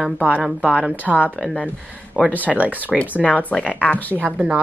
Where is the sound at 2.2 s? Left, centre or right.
Centre.